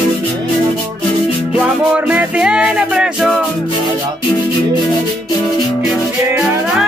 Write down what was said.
Tu amor me tiene preso. Quisiera.